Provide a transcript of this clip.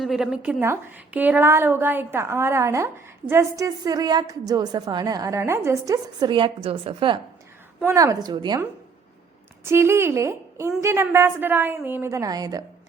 വിരമിക്കുന്ന കേരള ലോകായുക്ത ആരാണ്? Justice Cyriac Joseph ആണ്. ആരാണ്? Justice Cyriac Joseph. മൂന്നാമത്തെ ചോദ്യം, ചിലിയിലെ ഇന്ത്യൻ അംബാസിഡറായി നിയമിതനായത്?